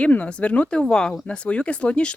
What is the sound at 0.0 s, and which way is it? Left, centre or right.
Speech, left.